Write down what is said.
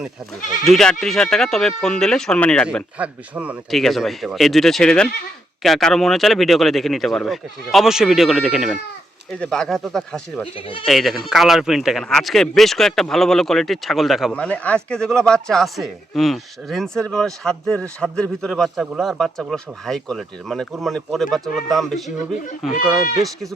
থাকবে ভাই। দুইটা 38,000 টাকা, তবে ফোন দিলে সম্মানই রাখবেন। থাকবে, সম্মানই। ঠিক আছে ভাই, এই দুইটা ছেড়ে দেন। কারো মনে চাইলে ভিডিও কলে দেখে নিতে পারবে। ওকে, ঠিক আছে। অবশ্যই ভিডিও কলে দেখে নেবেন। এই যে বাঘা তোতা খাসির বাচ্চা ভাই। এই দেখেন কালার প্রিন্ট দেখেন। আজকে বেশ কয়েকটা ভালো ভালো কোয়ালিটির ছাগল দেখাবো। মানে আজকে যেগুলো বাচ্চা আছে রেঞ্জের মানে সাধ্যের ভিতরে বাচ্চাগুলো, আর বাচ্চাগুলো সব হাই কোয়ালিটির, মানে কুরবানির পরে বাচ্চাগুলোর দাম বেশি হবে, এই কারণে আমি বেশ কিছু।